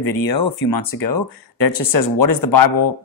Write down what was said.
Video a few months ago that just says, what is the Bible?